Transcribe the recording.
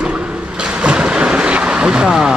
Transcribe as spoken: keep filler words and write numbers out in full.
Ahí está.